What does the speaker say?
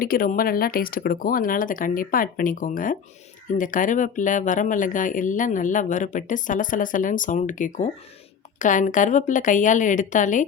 ரொம்ப நல்லா டேஸ்ட்டு கொடுக்கும். அதனால் அதை கண்டிப்பாக ஆட் பண்ணிக்கோங்க. இந்த கருவேப்பிலை, வரமிளகாய் எல்லாம் நல்லா வறுபட்டு சலசலசலன்னு சவுண்டு கேட்கும். கருவேப்பிலை கையால் எடுத்தாலே.